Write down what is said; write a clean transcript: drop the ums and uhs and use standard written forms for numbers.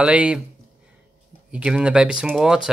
Ali, you're giving the baby some water.